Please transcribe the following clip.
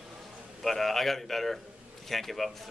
But I got to be better. You can't give up.